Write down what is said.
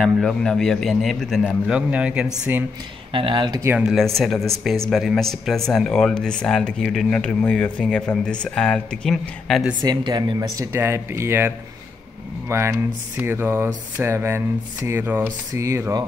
Numlock. Now we have enabled the numlock. Now you can see an alt key on the left side of the space bar. You must press and hold this alt key. You did not remove your finger from this alt key. At the same time, you must type here 10700.